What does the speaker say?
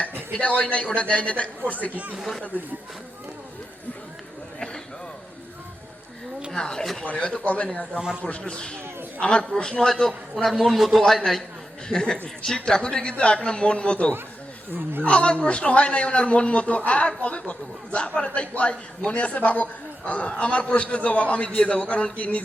এটা হয় নাই, ওটা দেয় নাই, তা করছে কি 3 ঘন্টা ধরে? না, এরপরে হয়তো কবে নেই, হয়তো আমার প্রশ্ন হয়তো ওনার মন মতো হয় নাই। শিব ঠাকুরের কিন্তু আপনার মন মতো, আমার প্রশ্ন হয় নাই ওনার মন মতো, আর কবে কত যা পারে তাই কয়, মনে আছে ভাবো। আমার প্রশ্নের জবাব আমি দিয়ে যাবো, কারণ কি।